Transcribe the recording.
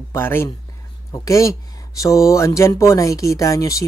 Pa rin. Okay? So, andyan po nakikita nyo si